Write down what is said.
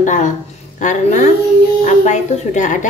Kental karena apa itu sudah ada.